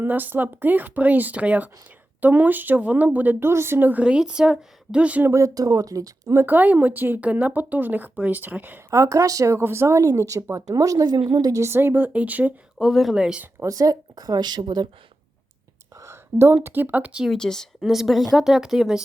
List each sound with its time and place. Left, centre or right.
0.0 s speech: right
3.5 s speech: right
4.0 s speech: centre
5.3 s a woman's voice: right
6.3 s speech: right
8.9 s a woman's voice: right
11.6 s speech: right
12.8 s speech: centre
13.6 s a woman's voice: right
16.0 s a sound: right
16.6 s speech: right
17.2 s speech: centre